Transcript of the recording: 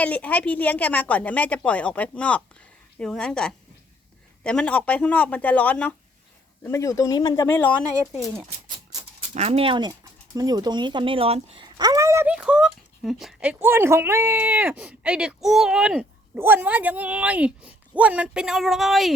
ให้พี่เลี้ยงแกมาก่อนเดี๋ยวแม่จะปล่อยออกไปข้างนอก อยู่งั้นก่อน แต่มันออกไปข้างนอกมันจะร้อนเนาะ แล้วมันอยู่ตรงนี้มันจะไม่ร้อนนะ FC เนี่ย หมาแมวเนี่ย มันอยู่ตรงนี้จะไม่ร้อน อะไรล่ะพี่โคก ไอ้อ้วนของแม่ ไอ้เด็กอ้วนอ้วนว่ายังไงอ้วนมันเป็นอะไร